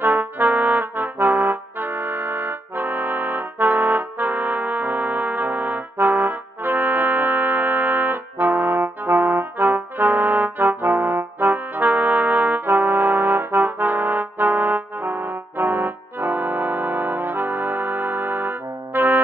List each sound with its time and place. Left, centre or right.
0.0 s trumpet: right